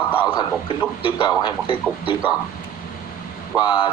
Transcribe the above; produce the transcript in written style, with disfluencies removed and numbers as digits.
Tạo thành một cái nút tiểu cầu hay một cái cục tiểu cầu. Và.